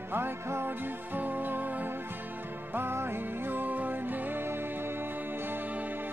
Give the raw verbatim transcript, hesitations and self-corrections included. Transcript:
I called you forth by your name.